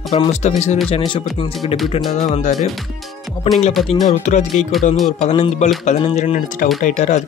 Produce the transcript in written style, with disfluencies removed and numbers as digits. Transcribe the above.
அப்புறம் முஸ்தபிசுர் சென்னை சூப்பர் கிங்ஸுக்கு டெபியூட்டண்டாக தான் வந்தார். ஓப்பனிங்கில் பார்த்தீங்கன்னா ருத்துராஜ் கெய்க்வாட் வந்து ஒரு 15 பாலுக்கு 15 ரன் அடிச்சுட்டு அவுட் ஆகிட்டார்.